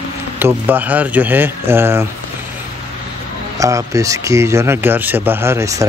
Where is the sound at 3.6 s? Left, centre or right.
Centre.